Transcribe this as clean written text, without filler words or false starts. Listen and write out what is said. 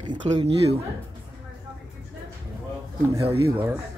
Including you. Who the hell you are.